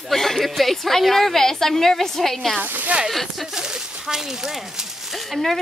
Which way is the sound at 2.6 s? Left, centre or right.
Right.